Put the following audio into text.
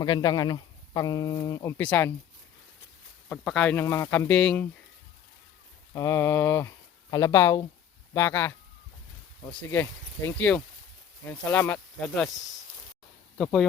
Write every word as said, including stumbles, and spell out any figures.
Magandang ano, pang umpisan. Pagpakain ng mga kambing, uh, kalabaw, baka. O sige, thank you. Maraming salamat. God bless. Ito po yung